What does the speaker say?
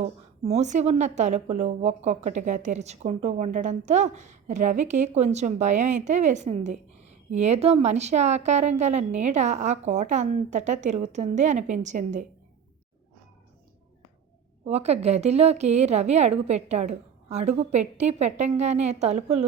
మూసి ఉన్న తలుపులు ఒక్కొక్కటిగా తెరుచుకుంటూ ఉండడంతో రవికి కొంచెం భయం అయితే వేసింది. ఏదో మనిషి ఆకారం గల నీడ ఆ కోట అంతటా తిరుగుతుంది అనిపించింది. ఒక గదిలోకి రవి అడుగుపెట్టాడు. అడుగు పెట్టి పెట్టంగానే తలుపులు.